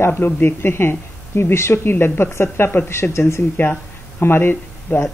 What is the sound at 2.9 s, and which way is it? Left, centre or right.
Speech, left.